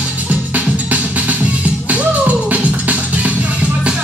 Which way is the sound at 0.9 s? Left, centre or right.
Right.